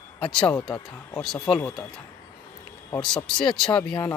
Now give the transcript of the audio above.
अच्छा होता था और सफल होता था। और सबसे अच्छा अभियान।